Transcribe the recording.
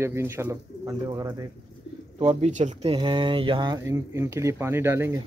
अभी इंशाल्लाह अंडे वगैरह दे। तो अभी चलते हैं यहाँ, इनके लिए पानी डालेंगे।